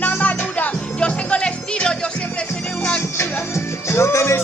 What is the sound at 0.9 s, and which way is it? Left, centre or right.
Music, left.